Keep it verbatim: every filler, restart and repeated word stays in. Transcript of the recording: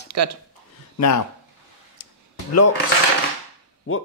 Good. Now, locks. Whoop.